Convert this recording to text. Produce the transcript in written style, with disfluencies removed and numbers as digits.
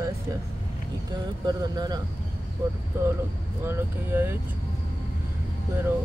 Gracias y que me perdonara por todo lo malo que haya hecho. Pero.